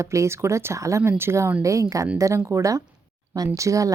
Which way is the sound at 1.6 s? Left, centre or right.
Right.